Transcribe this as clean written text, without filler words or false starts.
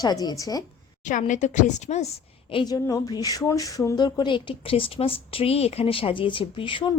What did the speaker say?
সাজিয়েছে। সামনে তো ক্রিসমাস, এই জন্য ভীষণ সুন্দর করে একটি ক্রিসমাস ট্রি এখানে সাজিয়েছে, ভীষণ।